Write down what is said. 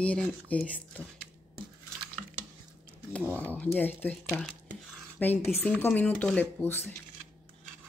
Miren esto. Wow, ya esto está. 25 minutos le puse.